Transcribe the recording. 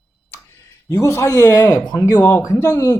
이거 사이의 관계와 굉장히